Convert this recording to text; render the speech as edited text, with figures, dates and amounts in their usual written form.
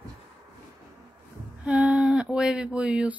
Ha, o evi boyuyorsun.